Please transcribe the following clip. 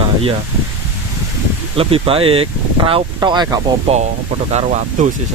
Iya. Lebih baik raup tok ae gak apa-apa, padha karo adus.